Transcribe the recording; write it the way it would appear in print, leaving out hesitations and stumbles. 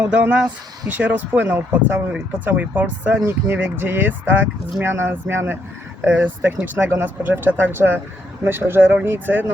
Do nas i się rozpłynął po całej Polsce. Nikt nie wie, gdzie jest, tak? Zmiany z technicznego na spożywcze, także myślę, że rolnicy, no,